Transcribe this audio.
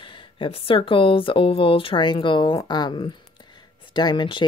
We have circles, oval, triangle, diamond shape.